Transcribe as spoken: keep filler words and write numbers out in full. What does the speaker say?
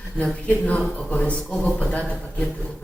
Необхідно обов'язково подати пакет.